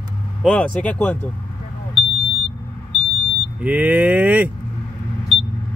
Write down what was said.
Ô, você quer quanto? Ei!